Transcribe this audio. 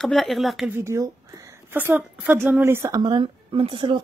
قبل إغلاق الفيديو، فضلا وليس أمرا، من تصل.